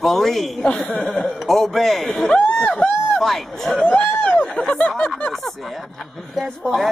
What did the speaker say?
Believe, obey, fight. And Sandra said, That's